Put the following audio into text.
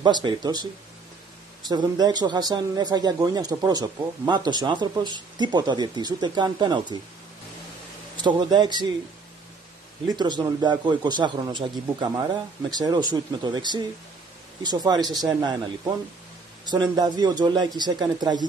Πάση περιπτώσει, στο 76 ο Χασάν έφαγε αγκωνιά στο πρόσωπο, μάτωσε ο άνθρωπος, τίποτα ο διαιτητής, ούτε καν πέναλτι. Στο 86 λύτρωσε τον Ολυμπιακό 20χρονος Αγκιμπού Καμαρά, με ξερό σουτ με το δεξί, ισοφάρισε σε 1-1 λοιπόν. Στο 92 ο Τζολάκης έκανε τραγική.